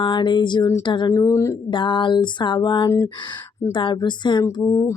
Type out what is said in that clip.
আর এই যে টাটা নুন, ডাল, সাবান, তারপর শ্যাম্পু।